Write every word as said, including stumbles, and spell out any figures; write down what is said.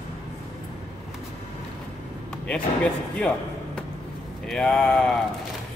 Essa peça aqui, ó, é a...